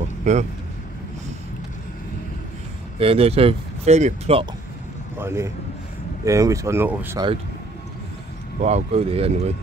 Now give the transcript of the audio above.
Yeah. And there's a famous plot on it, which on the other side. But I'll go there anyway.